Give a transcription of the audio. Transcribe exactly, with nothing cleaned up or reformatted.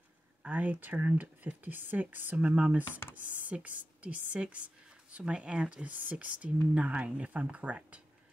I turned fifty-six, so my mom is sixty-six, so my aunt is sixty-nine, if I'm correct.